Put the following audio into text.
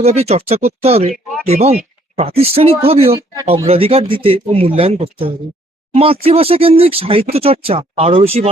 ব্যাপী চর্চা করতে হবে এবং প্রাতিষ্ঠানিকভাবেও অগ্রাধিকার দিতে ও মূল্যায়ন করতে হবে। মাতৃভাষা কেন্দ্রিক সাহিত্য চর্চা আরও বেশি।